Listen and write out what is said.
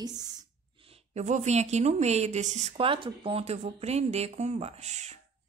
Eu vou vir aqui no meio desses 4 pontos, eu vou prender com baixo.